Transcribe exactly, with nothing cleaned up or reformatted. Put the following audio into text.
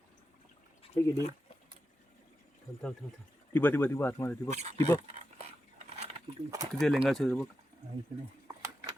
कुठे गेली? थांब थांब थांब थांब. ती बघ, ती बघ, ती बघ, आतमध्ये ती बघ, ती बघ, तिथे लेंगा बघ. हा, इकडे.